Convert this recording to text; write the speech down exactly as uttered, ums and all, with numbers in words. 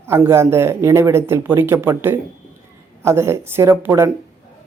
அங்கு அந்த நினைவிடத்தில் பொறிக்கப்பட்டு அதை சிறப்புடன்.